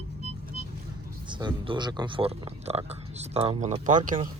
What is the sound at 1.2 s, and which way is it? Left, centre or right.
Speech, centre.